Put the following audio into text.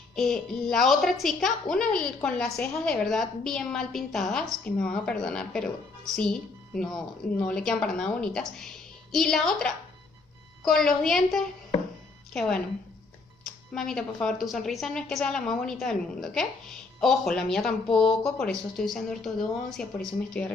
La otra chica, una con las cejas de verdad bien mal pintadas, que me van a perdonar, pero sí, no le quedan para nada bonitas. Y la otra con los dientes, que bueno, mamita, por favor, tu sonrisa no es que sea la más bonita del mundo, ¿ok? Ojo, la mía tampoco, por eso estoy usando ortodoncia, por eso me estoy arreglando.